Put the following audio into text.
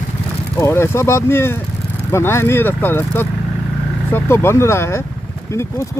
और ऐसा बात नहीं है बनाया नहीं है रास्ता, रास्ता सब तो बन रहा है, लेकिन कुछ।